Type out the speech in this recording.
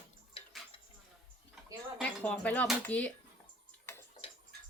แพ็คของไปรอบเมื่อกี้